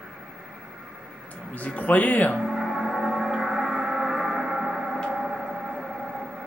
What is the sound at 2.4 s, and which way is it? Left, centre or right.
Gong, centre.